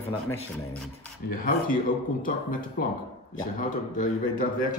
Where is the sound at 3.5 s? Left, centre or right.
Left.